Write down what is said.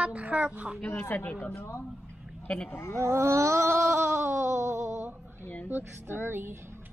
Her pot. Yung isa dito. Ganito. Oh, Ayan. Looks dirty.